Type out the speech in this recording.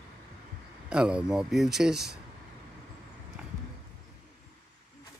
Hello, my beauties.